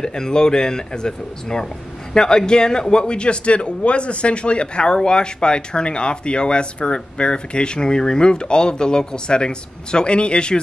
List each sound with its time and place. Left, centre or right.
0.0 s a man's voice: left